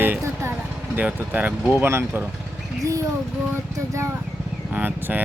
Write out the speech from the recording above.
তারা। দেহ তো তারা। গো বানান করো। জিও গো তো যাওয়া। আচ্ছা।